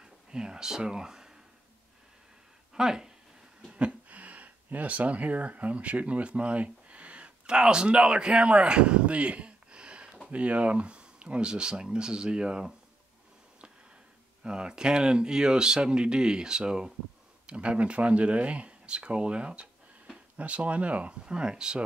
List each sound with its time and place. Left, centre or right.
0.0 s a sound: centre
2.7 s speech: centre
3.7 s speech: right
14.4 s speech: centre